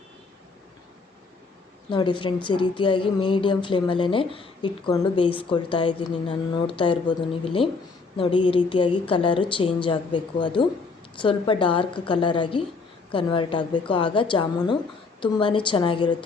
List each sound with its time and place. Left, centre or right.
1.9 s a woman's voice: centre